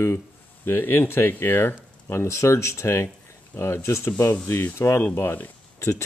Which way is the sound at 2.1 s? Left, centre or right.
Left.